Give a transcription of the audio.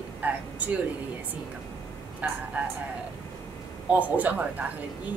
唔需要你嘅嘢先咁。我好想去，但係佢哋依